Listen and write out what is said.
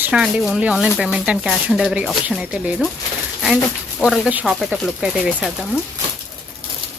అండి. Only online payment and cash on delivery option అయితే లేదు. అండ్ ఓవరాల్గా షాప్ అయితే ఒక లుక్ అయితే వేసేద్దాము.